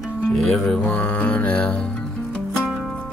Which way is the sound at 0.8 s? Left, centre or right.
Centre.